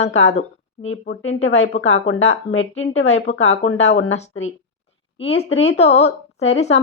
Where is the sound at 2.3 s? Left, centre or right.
Left.